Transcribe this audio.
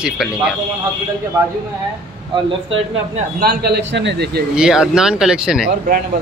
Receive कर लेंगे। बापू hospital के बाजू में है और लेफ्ट साइड में अपने अदनान कलेक्शन है, देखिए ये अदनान कलेक्शन है और ब्रांड।